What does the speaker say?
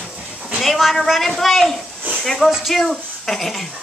They want to run and play. There goes two.